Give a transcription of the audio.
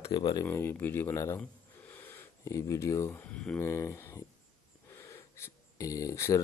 के बारे में भी वीडियो बना रहा हूँ। ये वीडियो में सर।